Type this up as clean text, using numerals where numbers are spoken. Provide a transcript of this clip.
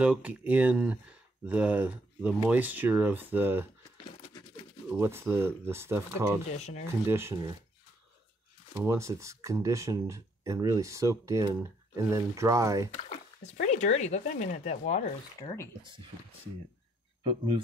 Soak in the moisture of the, what's the stuff called? Conditioner. Conditioner. And once it's conditioned and really soaked in and then dry. It's pretty dirty. Look, I mean, that water is dirty. Let's see if you can see it. But move.